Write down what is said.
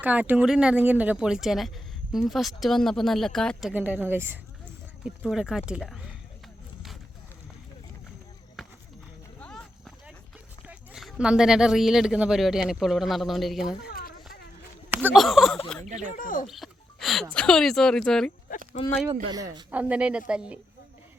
കാറ്റും കൂടി ഉണ്ടായിരുന്നെങ്കിൽ ഉണ്ടല്ലോ പൊളിച്ചേനെ. ഫസ്റ്റ് വന്നപ്പോൾ നല്ല കാറ്റൊക്കെ ഉണ്ടായിരുന്നു ഗൈസ്. ഇപ്പോൾ ഇവിടെ കാറ്റില്ല. നന്ദനയുടെ റീൽ എടുക്കുന്ന പരിപാടിയാണ് ഇപ്പോൾ ഇവിടെ നടന്നുകൊണ്ടിരിക്കുന്നത്. Sorry sorry sorry. നന്നായി വന്നല്ലേ? നന്ദന എന്നെ തല്ലി.